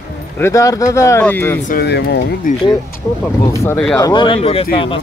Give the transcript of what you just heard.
Ritardatari! Non si vediamo, che dici? Tutto a posto, raga, voi?